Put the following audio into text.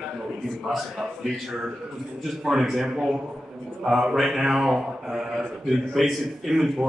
Know even less about the feature. Just for an example, right now, the basic inventory.